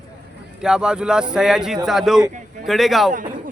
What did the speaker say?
त्या बाजूला सयाजी जाधव कडेगाव.